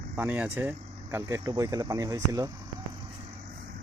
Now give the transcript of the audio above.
পানি আছে, কালকে একটু বৈকালে পানি হয়েছিল।